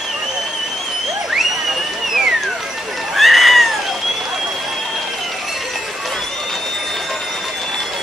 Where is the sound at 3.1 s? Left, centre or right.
Centre.